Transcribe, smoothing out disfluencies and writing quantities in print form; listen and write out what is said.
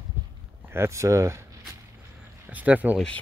That's definitely